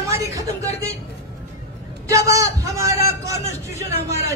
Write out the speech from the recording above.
हमारी खत्म कर दी। जब आप हमारा कॉन्स्टिट्यूशन, हमारा।